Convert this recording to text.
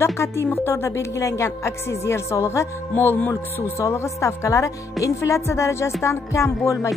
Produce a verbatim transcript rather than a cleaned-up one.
Qat'iy miqdorda belgilangan aksiz, yer solig'i, mol-mulk, suv solig'i stavkalari inflyatsiya darajasidan kam bo'lmagan.